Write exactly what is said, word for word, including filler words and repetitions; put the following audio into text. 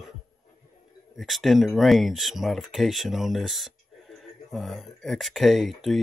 Extended range modification on this uh, X K three.